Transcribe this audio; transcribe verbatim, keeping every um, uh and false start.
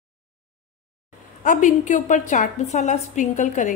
अब इनके ऊपर चाट मसाला स्प्रिंकल करेंगे।